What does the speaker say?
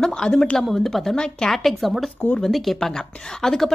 அது மட்டும் இல்லாமல் வந்து பார்த்தோம்னா கேட் எக்ஸாமோட ஸ்கோர் வந்து கேட்பாங்க. அதுக்கப்புறம்.